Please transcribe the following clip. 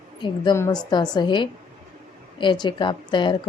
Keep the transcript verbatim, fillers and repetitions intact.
एकदम मस्त असं हे याचे काप तयार.